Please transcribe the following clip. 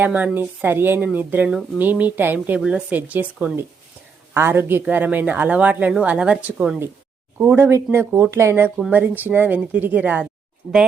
వ్యాయామాన్ని, సరి అయిన నిద్రను మీ మీ టైం టేబుల్లో సెట్ చేసుకోండి. ఆరోగ్యకరమైన అలవాట్లను అలవర్చుకోండి. కూడబెట్టిన కోట్లైనా కుమ్మరించిన వెనుతిరిగి రాదు.